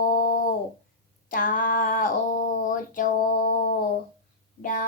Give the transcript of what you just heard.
จาโอโจ ด